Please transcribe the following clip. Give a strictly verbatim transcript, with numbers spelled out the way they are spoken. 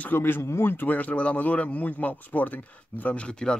Correu mesmo muito bem ao Estrela da Amadora, muito mal o Sporting. Vamos retirar.